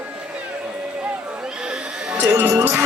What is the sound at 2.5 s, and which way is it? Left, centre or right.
Music, right.